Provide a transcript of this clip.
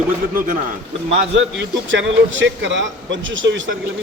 बदलत नव्हते ना. पण माझं युट्यूब चॅनलवर चेक करा, 25-26 तारखेला मी.